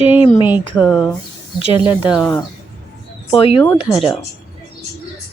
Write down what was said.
मेघ जलद पयोधर.